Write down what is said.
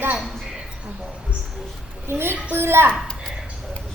ได้ ทีนี้ปืนล่ะ